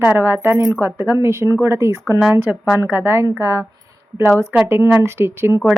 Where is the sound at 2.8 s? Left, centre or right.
Right.